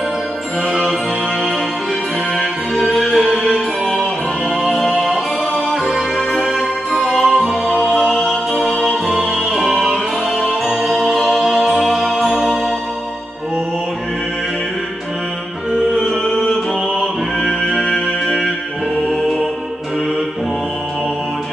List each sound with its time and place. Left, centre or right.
2.3 s music: centre
6.9 s music: centre
7.3 s music: centre
8.1 s music: centre
10.7 s music: centre
11.0 s music: centre
12.2 s music: centre
16.0 s music: centre
17.5 s music: left
18.2 s music: centre